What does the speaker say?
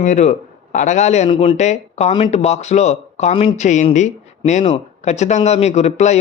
మీరు అడగాలి అనుకుంటే కామెంట్ బాక్స్లో కామెంట్ చేయండి. నేను ఖచ్చితంగా మీకు రిప్లై.